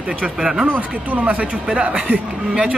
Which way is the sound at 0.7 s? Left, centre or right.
Right.